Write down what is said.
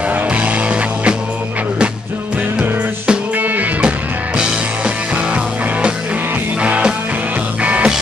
I walked on over to lend her a shoulder.